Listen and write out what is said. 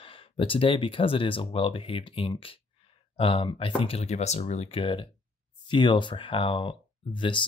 But today, because it is a well-behaved ink, I think it'll give us a really good feel for how this